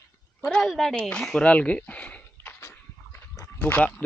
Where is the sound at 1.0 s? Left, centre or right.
Centre.